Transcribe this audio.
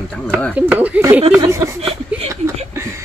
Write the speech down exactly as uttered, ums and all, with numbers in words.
Chẳng nữa. Chúng đủ.